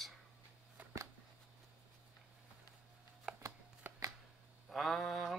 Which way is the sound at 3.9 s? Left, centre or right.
Right.